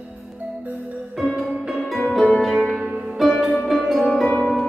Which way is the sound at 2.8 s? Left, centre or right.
Right.